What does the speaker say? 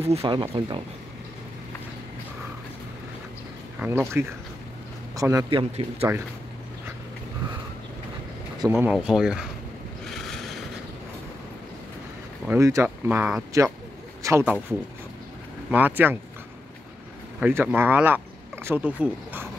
腐飯嘛看到，行落去看下店條仔，什麼冇開啊？還有一隻麻雀臭豆腐、麻醬，還有一隻麻辣臭豆腐。